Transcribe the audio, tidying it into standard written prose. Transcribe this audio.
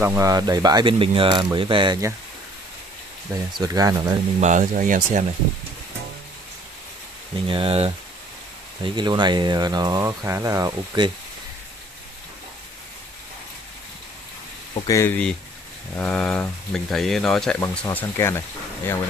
Dòng đẩy bãi bên mình mới về nhé. Đây, ruột gan ở đây mình mở cho anh em xem này. Mình thấy cái lô này nó khá là ok. Ok vì mình thấy nó chạy bằng sò Sanken này anh em.